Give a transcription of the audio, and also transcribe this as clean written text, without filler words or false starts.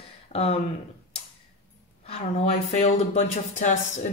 I don't know, I failed a bunch of tests.